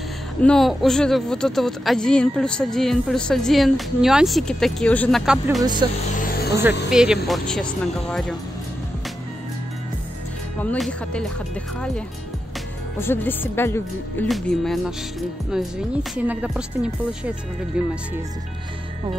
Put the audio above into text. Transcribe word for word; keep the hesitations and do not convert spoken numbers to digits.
Но уже вот это вот один плюс один плюс один, нюансики такие уже накапливаются. Уже перебор, честно говорю. Во многих отелях отдыхали. Уже для себя люби- любимое нашли. Но извините, иногда просто не получается в любимое съездить. Вот.